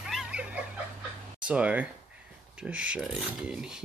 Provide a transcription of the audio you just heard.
So, just show you in